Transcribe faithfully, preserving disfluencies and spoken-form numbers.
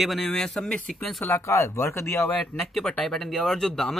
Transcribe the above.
बने हुए हैं, सब में सीक्वेंस कला का वर्क दिया हुआ है, नेक के ऊपर टाई पैटर्न दिया हुआ है और जो दामन।